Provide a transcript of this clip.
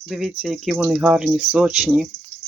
Дивіться, які вони гарні, сочні.